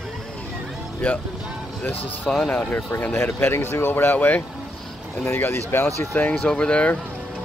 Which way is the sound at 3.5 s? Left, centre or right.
Left.